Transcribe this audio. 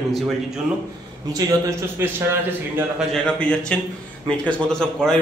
মিউনিসিপ্যালিটির জন্য। নিচে যথেষ্ট স্পেস ছাড়া আছে, সিলিন্ডার রাখার জায়গা পেয়ে যাচ্ছেন, মেটকাস মতো সব করাই।